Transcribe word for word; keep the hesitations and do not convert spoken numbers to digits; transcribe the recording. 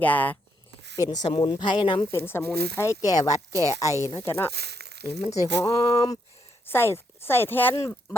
ยา เป็นสมุนไพรน้ำเป็นสมุนไพรแก้หวัดแก้ไอเนาะจ้ะเนาะ นี่มันสิหอม ใส่ใส่แทน